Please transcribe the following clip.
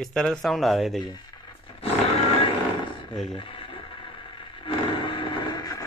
इस तरह का साउंड आ रहा है, देखिए देखिए।